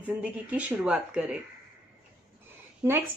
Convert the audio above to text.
जिंदगी की शुरुआत करें। नेक्स्ट।